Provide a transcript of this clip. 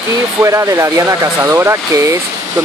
Aquí fuera de la Diana Cazadora, que es donde